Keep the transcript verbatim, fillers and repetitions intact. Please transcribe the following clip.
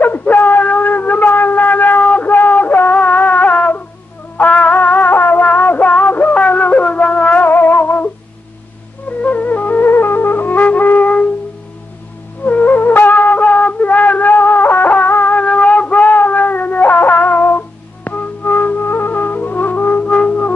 Şarı zamanlar ah ah ah ah ah. Bağım.